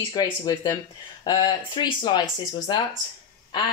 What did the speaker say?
Grater with them. 3 slices was that.